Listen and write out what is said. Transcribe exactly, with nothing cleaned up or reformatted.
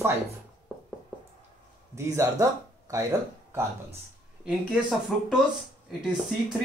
Five. These are the chiral carbons. In case of fructose, it is C three.